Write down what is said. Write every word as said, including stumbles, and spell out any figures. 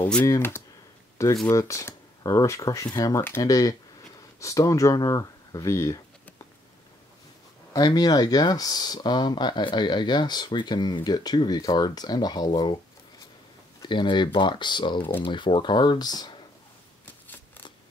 Goldeen, Diglett, Reverse Crushing Hammer, and a Stonjourner V. I mean, I guess, um, I, I, I guess we can get two V cards and a holo in a box of only four cards.